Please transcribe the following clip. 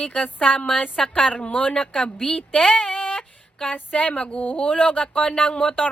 Kasama sa Carmona, Cavite. Kasi maghuhulog ako ng motor.